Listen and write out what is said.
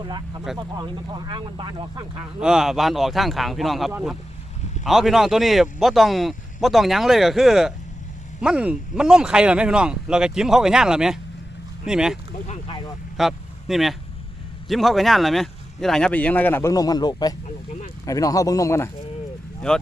ละทำมันบ่ทองนี่มันทองอ้างมันบานออกข้างขาง เออบานออกทางขางพี่น้องครับ เอาพี่น้องตัวนี้บ่ต้องหยังเลยก็คือ มันนมไข่เหรอแม่พี่น้องเราก็จิ้มเขาก็ย่านเหรอแม่ นี่แม่ บางทางขายรถ ครับนี่แม่ จิ้มเขาก็ย่านเหรอแม่ยี่ไรยับไปอีกอย่างนั้นกันนะเบิ้งนมกันลูกไป มันหลกยังมา ให้พี่น้องเฮาเบิ้งนมกันนะ เออ เดี๋ยว